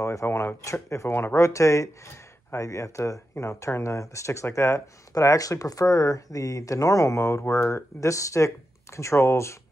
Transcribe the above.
If I want to rotate, I have to, you know, turn the sticks like that. But I actually prefer the normal mode where this stick controls.